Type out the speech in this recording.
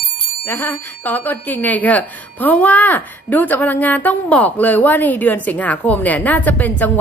นะคะขอกดกิ่งหน่อยเถอะเพราะว่าดูจากพลังงานต้องบอกเลยว่าในเดือนสิงหาคมเนี่ยน่าจะเป็นจังหวะ